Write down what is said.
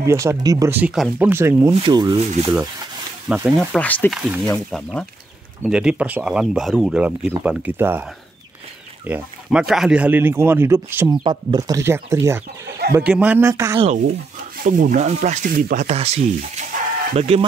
Biasa dibersihkan pun sering muncul gitu loh. Makanya plastik ini yang utama menjadi persoalan baru dalam kehidupan kita. Ya, maka ahli-ahli lingkungan hidup sempat berteriak-teriak, bagaimana kalau penggunaan plastik dibatasi? Bagaimana